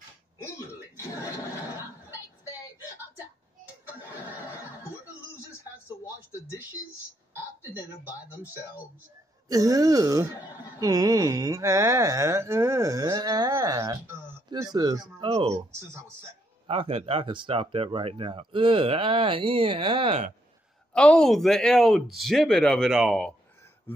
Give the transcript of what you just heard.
Only. Thanks, babe. Up top. Whoever loses has to wash the dishes after dinner by themselves. Ooh. Mm, ah, ah. This is, oh. Since I was 7. I could stop that right now. Yeah, ah. Oh, the L gibbet of it all.